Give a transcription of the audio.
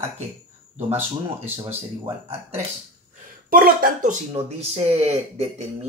¿A qué? 2 más 1, ese va a ser igual a 3. Por lo tanto, si nos dice determina